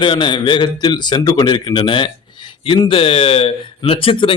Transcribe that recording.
வேகத்தில் சென்று கொண்டிருக்கின்றன. இந்த நட்சத்திரங்கள்.